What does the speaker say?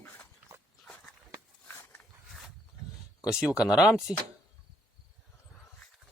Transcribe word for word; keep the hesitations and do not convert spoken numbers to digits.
Косілка на рамці.